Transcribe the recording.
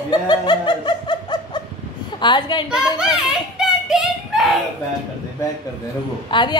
आज का entertainment. Back कर दे, बैक कर दे, रुको। आदि।